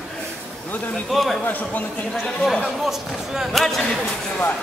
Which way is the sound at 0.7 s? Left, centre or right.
Left.